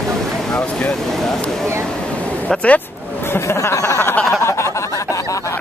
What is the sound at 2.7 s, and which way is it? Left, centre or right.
Speech, left.